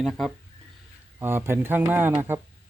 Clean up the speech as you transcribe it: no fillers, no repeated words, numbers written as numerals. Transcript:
นะครับ แผ่นข้างหน้านะครับ